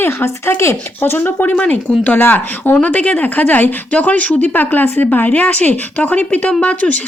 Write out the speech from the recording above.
হাসতে থাকে প্রচণ্ড পরিমাণে কুন্তলা। অন্যদিকে দেখা যায় যখনই সুদীপা ক্লাসের বাইরে আসে তখনই প্রীতম বাচ্চু।